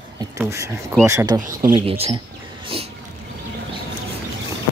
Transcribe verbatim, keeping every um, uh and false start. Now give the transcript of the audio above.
একটু কুয়াশাটা কমে গিয়েছে।